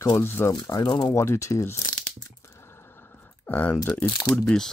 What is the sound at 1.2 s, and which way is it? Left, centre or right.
Speech, left.